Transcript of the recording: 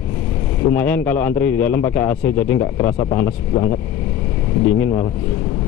Lumayan kalau antri di dalam pakai AC, jadi nggak kerasa panas banget, dingin malah.